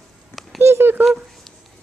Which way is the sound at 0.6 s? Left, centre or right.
Right.